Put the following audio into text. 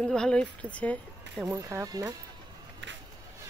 কিন্তু ভালোই ফুটেছে, তেমন খারাপ না।